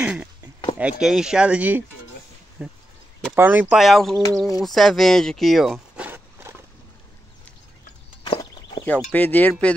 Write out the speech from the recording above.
É que é enxada de... É para não empaiar o servente aqui, ó. Aqui, ó, o pedreiro.